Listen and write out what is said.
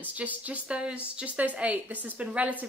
Just those 8. This has been relatively